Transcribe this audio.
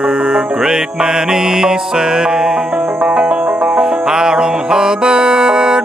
Great many say. Hiram Hubbard.